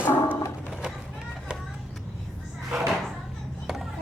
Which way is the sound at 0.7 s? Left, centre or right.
Centre.